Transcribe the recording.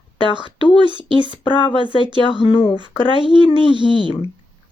Та хтось із справа затягнув країни гімн.